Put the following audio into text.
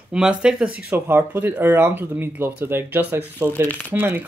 We must take the 6 of heart, put it around to the middle of the deck, just like so. There is too many